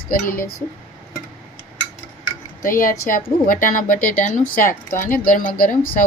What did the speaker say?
કરી લેશું. તૈયાર છે આપણું વટાણા બટેટાનું શાક. તો આને ગરમા ગરમ સર્વ.